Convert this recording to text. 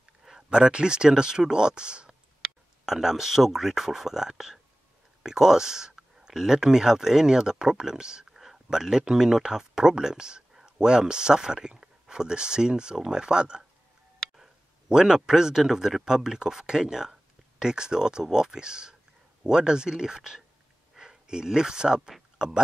But at least he understood oaths. And I'm so grateful for that. Because let me have any other problems, but let me not have problems where I'm suffering for the sins of my father. When a president of the Republic of Kenya takes the oath of office, what does he lift? He lifts up a